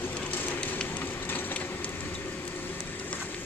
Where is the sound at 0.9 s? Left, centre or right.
Left.